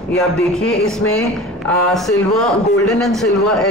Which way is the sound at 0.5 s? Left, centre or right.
Centre.